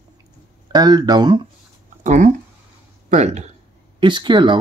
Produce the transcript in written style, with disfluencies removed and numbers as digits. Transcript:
L down compelled. इसके अलावा।